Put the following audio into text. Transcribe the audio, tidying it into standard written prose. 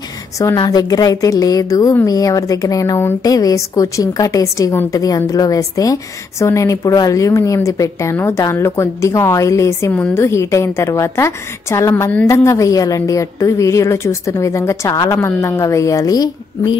So నా దగ్గర అయితే లేదు, మీ ఎవరి దగ్గరైనా ఉంటే వేసుకోవచ్చు, ఇంకా టేస్టీగా ఉంటుంది అందులో వేస్తే. సో నేను ఇప్పుడు అల్యూమినియంది పెట్టాను. దానిలో కొద్దిగా ఆయిల్ వేసి ముందు హీట్ అయిన తర్వాత చాలా మందంగా వేయాలండి అట్టు. వీడియోలో చూస్తున్న విధంగా చాలా మందంగా వేయాలి. మీ